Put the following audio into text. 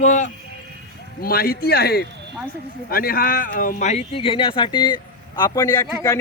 माहिती आहे आणि हा माहिती घेण्यासाठी आपण या ठिकाणी.